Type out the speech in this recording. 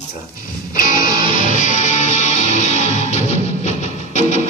(no speech)